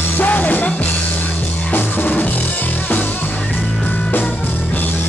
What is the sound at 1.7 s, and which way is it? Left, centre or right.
Drum kit, left.